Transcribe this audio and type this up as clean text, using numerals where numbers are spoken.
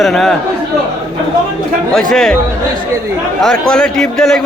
না হয়েছে, আর কলে টিপ দিলে।